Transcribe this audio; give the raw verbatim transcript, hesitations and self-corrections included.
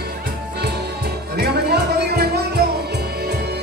Dígame cuándo, dígame cuándo.